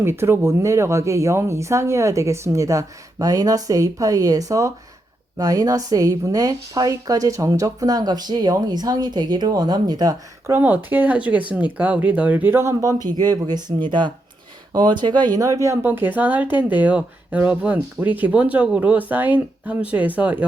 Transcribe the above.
밑으로 못 내려가게 0 이상이어야 되겠습니다. 마이너스 a파이에서 마이너스 a분의 파이까지 정적분한 값이 0 이상이 되기를 원합니다. 그러면 어떻게 해주겠습니까? 우리 넓이로 한번 비교해 보겠습니다. 제가 이 넓이 한번 계산할 텐데요. 여러분, 우리 기본적으로 사인 함수에서